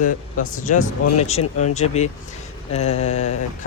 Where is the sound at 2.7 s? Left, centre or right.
Left.